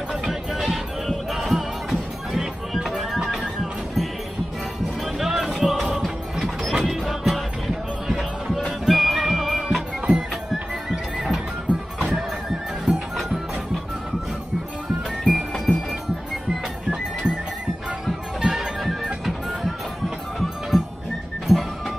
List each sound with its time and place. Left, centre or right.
0.3 s music: centre
5.0 s music: centre
10.0 s music: centre
15.2 s music: centre
16.8 s music: centre